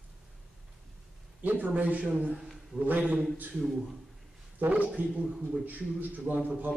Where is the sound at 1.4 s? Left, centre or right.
Right.